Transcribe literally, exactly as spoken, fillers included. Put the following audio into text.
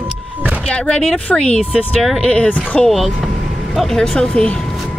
Get ready to freeze, sister. It is cold. Oh, here's Sophie.